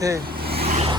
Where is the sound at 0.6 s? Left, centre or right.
Right.